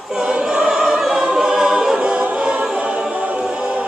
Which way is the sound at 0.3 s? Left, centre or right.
Right.